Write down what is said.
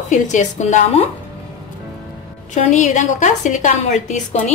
Fill చేసుకుందాము. చూడండి, ఈ విధంగా ఒక సిలికాన్ మోల్డ్ తీసుకొని